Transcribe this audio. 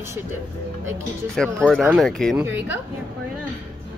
You should do. Like you just go Yeah, pour it on there, Keaton. Here you go. Here, pour it on.